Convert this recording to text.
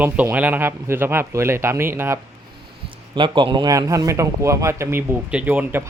วมส่งให้แล้วนะครับ คือสภาพสวยเลยตามนี้นะครับ แล้วกล่องโรงงานท่านไม่ต้องกลัวว่าจะมีบุบจะโยนจะ